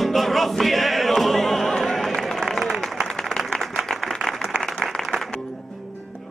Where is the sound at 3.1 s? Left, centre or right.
Centre.